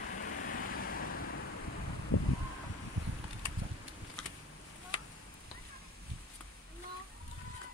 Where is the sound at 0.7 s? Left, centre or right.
Left.